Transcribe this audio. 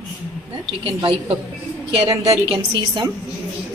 That you can wipe up. Here and there you can see some.